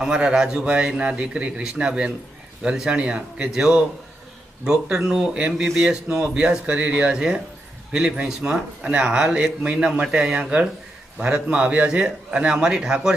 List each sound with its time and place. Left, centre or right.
0.0 s a man's voice: centre